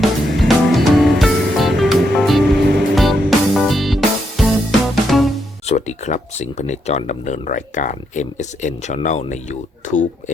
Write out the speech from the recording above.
สวัสดีครับ สิงห์พเนจรดำเนินรายการ MSN Channel ใน YouTube.